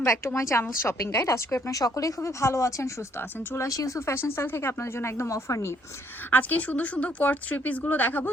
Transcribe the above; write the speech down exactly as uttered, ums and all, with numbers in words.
Back to my channel Shopping Guide. আজকে আপনারা সকলেই খুবই ভালো আছেন, সুস্থ আছেন। চলে আসি ইউসুফ ফ্যাশন স্টাইল থেকে আপনাদের জন্য একদম অফার নিয়ে। আজকে সুন্দর সুন্দর কট থ্রি পিসগুলো দেখাবো।